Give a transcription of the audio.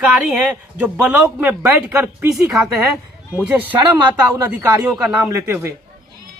अधिकारी हैं जो ब्लॉक में बैठकर पीसी खाते हैं। मुझे शर्म आता उन अधिकारियों का नाम लेते हुए।